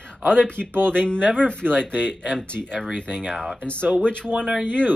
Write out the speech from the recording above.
Other people, they never feel like they empty everything out. And so which one are you?